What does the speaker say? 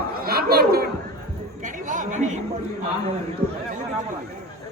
007.